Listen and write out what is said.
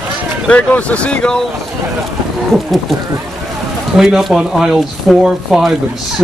There goes the seagulls. Clean up on aisles 4, 5, and 6.